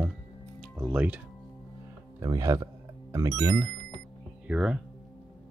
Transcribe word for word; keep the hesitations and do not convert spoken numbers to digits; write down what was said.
Elite. Then we have a McGinn hero.